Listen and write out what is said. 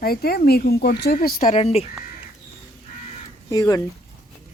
అయితే మీకు ఇంకోటి చూపిస్తారండి. ఇదిగోండి.